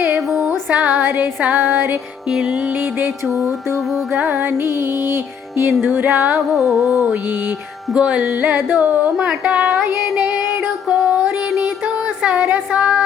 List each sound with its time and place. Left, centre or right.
0.7 s music: right
2.3 s speech: centre
3.2 s music: centre
4.2 s music: right
6.3 s music: centre
7.9 s speech: centre
8.2 s music: right
8.8 s speech: right
10.8 s music: centre
12.7 s speech: centre